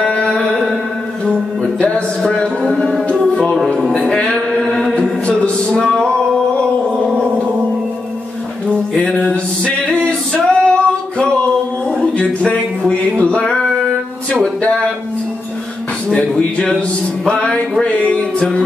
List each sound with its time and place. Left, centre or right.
0.0 s music: centre
4.1 s music: centre
8.9 s music: left
11.9 s a sound: left
16.2 s a sound: left
17.3 s music: centre